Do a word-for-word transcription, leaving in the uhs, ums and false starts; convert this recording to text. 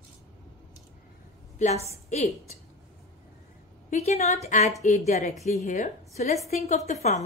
plus eight. We cannot add eight directly here, so let's think of the formula.